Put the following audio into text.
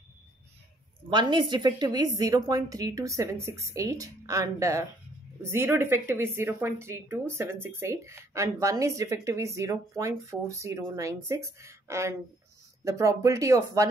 1 is defective is 0.32768 and 0 defective is 0.32768 and 1 is defective is 0.4096, and the probability of 1